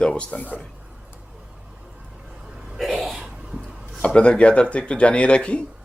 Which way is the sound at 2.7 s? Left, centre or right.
Centre.